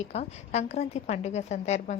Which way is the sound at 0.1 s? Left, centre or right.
Left.